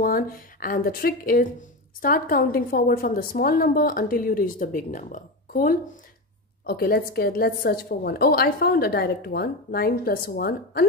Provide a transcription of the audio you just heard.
1, and the trick is start counting forward from the small number until you reach the big number. Cool? Okay, let's search for 1. Oh, I found a direct one. 9 plus 1.